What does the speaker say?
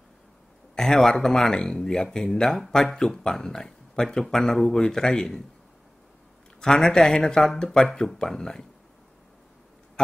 ඇහැ වර්තමාන ඉන්ද්‍රියක් හින්දා පච්චුප්පන්නයි. පච්චුප්පන්න රූප විතරයි එන්නේ. කනට ඇහෙන ශබ්ද පච්චුප්පන්නයි.